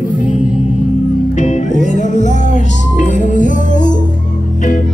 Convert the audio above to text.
When I'm lost, when I'm low.